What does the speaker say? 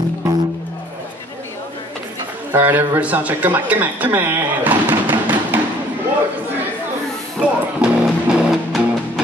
All right, everybody, sound check. Come on, come on, come on. 1, 2, 3, 4.